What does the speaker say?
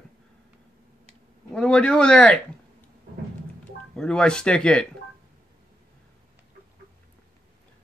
What do I do with it? Where do I stick it?